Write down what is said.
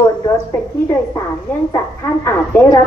วนรถเป็นที่โดยสารเนื่องจากท่านอาจได้รับ